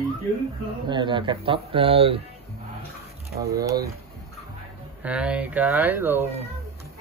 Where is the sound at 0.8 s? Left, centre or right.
Centre.